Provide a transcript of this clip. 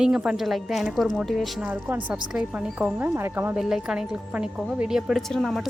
நீங்கள் பண்ணுற லைக் தான் எனக்கு ஒரு மோட்டிவேஷனாக இருக்கும். அண்ட் சப்ஸ்கிரைப் பண்ணிக்கோங்க. மறக்காமல் பெல் ஐக்கானே கிளிக் பண்ணிக்கோங்க. வீடியோ பிடிச்சிருந்தா மட்டும்.